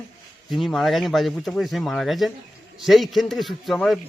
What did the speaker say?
তিনি মারা গেছেন, বাজে পুঁতে পড়ে সে মারা গেছেন। সেইখান থেকে সূত্র আমরা।